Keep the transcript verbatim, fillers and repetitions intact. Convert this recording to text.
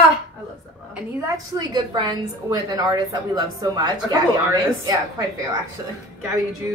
I love Zella. And he's actually good friends with an artist that we love so much, Gabby A couple of artists. Yeah, quite a few actually. Gabby Juice.